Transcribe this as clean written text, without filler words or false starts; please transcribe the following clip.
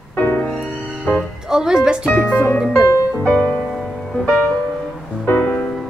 It's always best to pick from the middle.